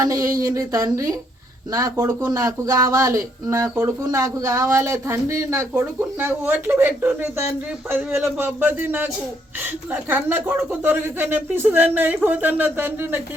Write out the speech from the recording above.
వేయండి తండ్రి. నా కొడుకు నాకు కావాలి, నా కొడుకు నాకు కావాలి తండ్రి. నా కొడుకు నాకు ఓట్లు పెట్టుండ్రి తండ్రి. 10,000 పబ్బతి నాకు. నా కన్న కొడుకు దొరకకనే పిసుదాన్ని అయిపోతున్నా తండ్రి. నాకు.